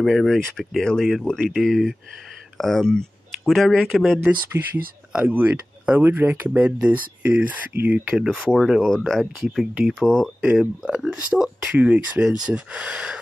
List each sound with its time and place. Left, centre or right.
0.0 s speech: centre
4.6 s speech: centre
8.1 s speech: centre
8.8 s speech: centre
10.4 s speech: centre